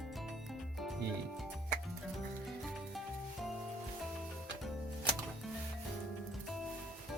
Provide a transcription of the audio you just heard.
2.